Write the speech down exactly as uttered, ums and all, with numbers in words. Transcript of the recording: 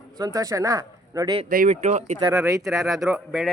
ಸಂತೋಷನಾ? ನೋಡಿ, ದಯವಿಟ್ಟು ಈ ಥರ ರೈತರು ಯಾರಾದರೂ ಬೆಳೆ.